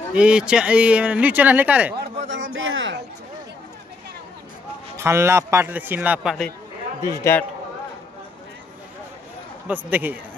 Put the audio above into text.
ये news channel लेकर है फलना पार्टी चिल्ला party this that. बस देखिए।